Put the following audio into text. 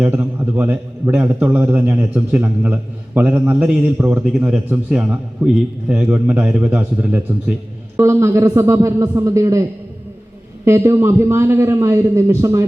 ചേട്ടനും അതുപോലെ ഇവിടെ അടുത്തുള്ളവർ തന്നെയാണ് HMC അംഗങ്ങൾ. വളരെ നല്ല രീതിയിൽ പ്രവർത്തിക്കുന്ന ഒരു HMC ആണ് ഈ ഗവൺമെൻറ് ആയുർവേദ ആശുപത്രിയിലെ HMC. നഗരസഭാ ഭരണസമിതിയുടെ ഏറ്റവും അഭിമാനകരമായൊരു നിമിഷമായിട്ട്.